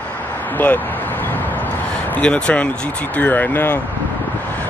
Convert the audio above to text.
But you're gonna turn on the GT3 right now.